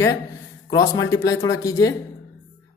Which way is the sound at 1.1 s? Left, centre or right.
Centre.